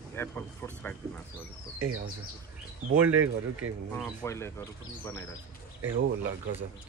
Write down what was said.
Apple fruits राखिदिनु भएको छ हजुरको। ए हजुर, बोइल्ड एगहरू केही हुँदैन? बोइल एगहरू पनि बनाइरहेको छु। ए हो, ल गजब।